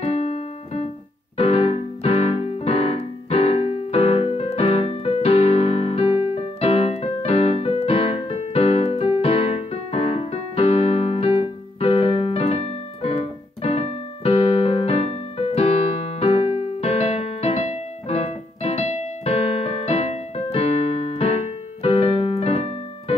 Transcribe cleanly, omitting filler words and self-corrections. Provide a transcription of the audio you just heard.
(no speech)